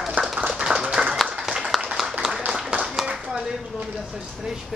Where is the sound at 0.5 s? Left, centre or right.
Centre.